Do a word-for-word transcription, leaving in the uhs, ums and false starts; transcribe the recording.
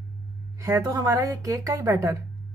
है तो हमारा ये केक का ही बैटर।